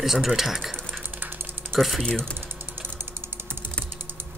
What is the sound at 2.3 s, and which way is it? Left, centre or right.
Mechanisms, right.